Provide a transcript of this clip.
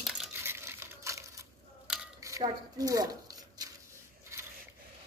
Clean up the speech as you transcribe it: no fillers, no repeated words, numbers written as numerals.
Cà chua.